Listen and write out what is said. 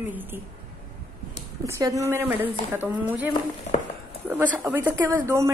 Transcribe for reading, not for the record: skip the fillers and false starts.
मिलती। इसके बाद मैं मेरे मेडल्स दिखाता हूँ। मुझे बस अभी तक के बस 2।